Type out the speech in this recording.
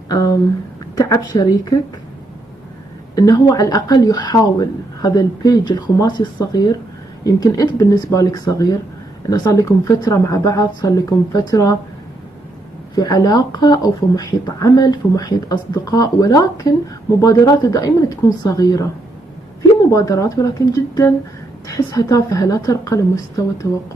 تعب شريكك إنه هو على الأقل يحاول. هذا ال page الخماسي الصغير، يمكن أنت بالنسبة لك صغير، إنه صار لكم فترة مع بعض، صار لكم فترة في علاقة أو في محيط عمل، في محيط أصدقاء، ولكن مبادراته دائما تكون صغيرة. في مبادرات ولكن جدا تحسها تافهة، لا ترقى لمستوى توقع.